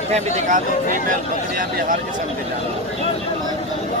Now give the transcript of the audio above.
भी दिखा दो, फीमेल बकरियां भी, हर किस्म के जानवर।